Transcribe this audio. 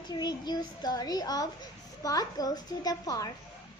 To read you story of Spot Goes to the Park.